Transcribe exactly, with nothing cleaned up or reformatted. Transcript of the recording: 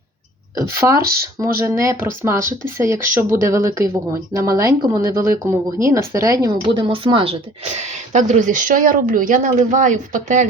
Фарш може не просмажитися, якщо буде великий вогонь. На маленькому, невеликому вогні, на середньому будемо смажити. Так, друзі, що я роблю? Я наливаю в пательню.